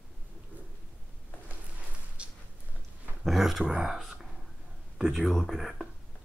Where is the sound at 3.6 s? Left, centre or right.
Centre.